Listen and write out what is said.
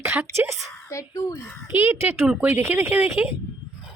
খাচ্ছিস? তেঁতুল। কি তেঁতুল? কই দেখি দেখি দেখি।